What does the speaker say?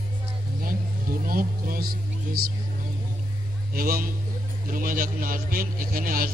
And then do not cross this boundary. এবং গুরু মহারাজ যখন আসবেন, এখানে।